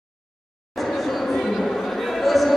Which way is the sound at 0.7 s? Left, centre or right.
Centre.